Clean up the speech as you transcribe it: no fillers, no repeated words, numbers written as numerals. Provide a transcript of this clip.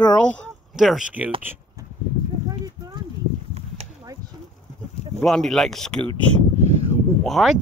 Girl, there, Scooch. Blondie likes Scooch. Hi.